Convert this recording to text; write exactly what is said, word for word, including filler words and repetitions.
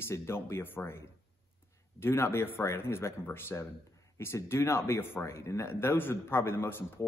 Said, don't be afraid. Do not be afraid. I think it's back in verse seven. He said, do not be afraid. And that, those are probably the most important.